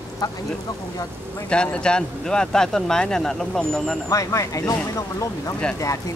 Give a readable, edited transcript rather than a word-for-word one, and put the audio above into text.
สักไอ้นี่มันก็คงจะไม่ อาจารย์หรือว่าใต้ต้นไม้เนี่ยนะร่มๆตรงนั้นน่ะ ไม่ไอ้ร่มไม่ร่มมันร่มอยู่แล้ว ไม่ใช่ มันแดดเพียง